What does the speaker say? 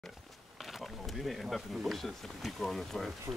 Uh-oh, we may end up in the bushes if we keep going this way.